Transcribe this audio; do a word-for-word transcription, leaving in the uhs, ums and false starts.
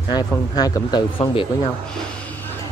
Hai phân hai cụm từ phân biệt với nhau.